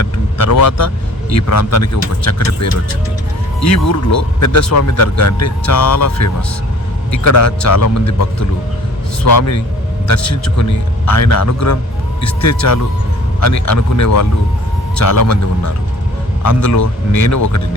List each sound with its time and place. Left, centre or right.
0.0 s vehicle: left
0.5 s a man's voice: left